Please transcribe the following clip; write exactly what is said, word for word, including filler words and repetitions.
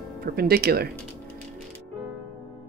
perpendicular.